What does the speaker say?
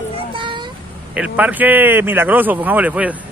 El Parque Milagroso, pongámosle pues.